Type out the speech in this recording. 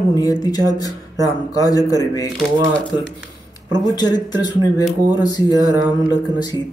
गुणी अति चातुर, राम काज करिबे को आतुर। प्रभु चरित्र सुनिबे को रसिया, राम लखन सीता।